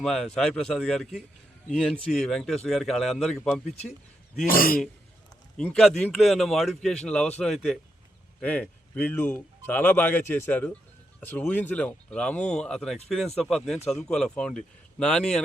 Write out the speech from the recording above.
మా సాయి ప్రసాద్ గారికి, ఈఎన్సి వెంకటేశ్వర గారికి, వాళ్ళందరికీ పంపించి దీన్ని ఇంకా దీంట్లో ఏమైనా మాడిఫికేషన్లు అవసరమైతే వీళ్ళు చాలా బాగా చేశారు. అసలు ఊహించలేము. రాము అతని ఎక్స్పీరియన్స్ తప్ప అతను ఏం చదువుకోలే ఫౌండ్ నాని.